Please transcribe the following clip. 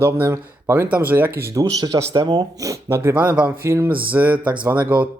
Pamiętam, że jakiś dłuższy czas temu nagrywałem Wam film z tak zwanego